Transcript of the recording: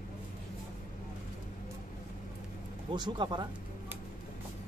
Bosu Kapara.